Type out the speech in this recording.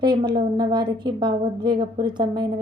ప్రేమలో ఉన్నవారికి భావోద్వేగపూరితమైన.